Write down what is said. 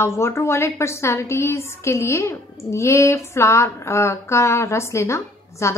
Water violet personalities के लिए ये फ्लावर का रस लेना ज़्यादा।